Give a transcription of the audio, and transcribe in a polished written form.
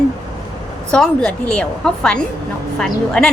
2 เดือนที่แล้วเฮาฝันเนาะ ฝันอยู่ อันนั้น